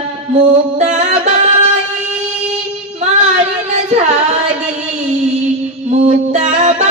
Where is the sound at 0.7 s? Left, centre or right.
Right.